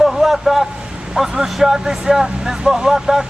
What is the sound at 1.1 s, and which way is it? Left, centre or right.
Speech, centre.